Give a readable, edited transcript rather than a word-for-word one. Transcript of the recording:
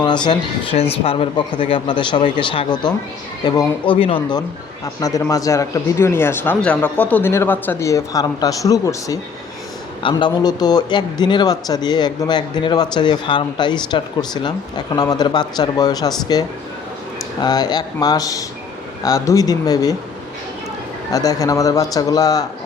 আছেন? ফ্রেন্ডস ফার্মের পক্ষ থেকে আপনাদের সবাইকে স্বাগতম এবং অভিনন্দন। আপনাদের মাঝে আর একটা ভিডিও নিয়ে আসলাম যে আমরা কত দিনের বাচ্চা দিয়ে ফার্মটা শুরু করছি। আমরা মূলত একদিনের বাচ্চা দিয়ে, একদম একদিনের বাচ্চা দিয়ে ফার্মটা স্টার্ট করছিলাম। এখন আমাদের বাচ্চার বয়স আজকে 1 মাস 2 দিন মেবি। দেখেন আমাদের বাচ্চাগুলা।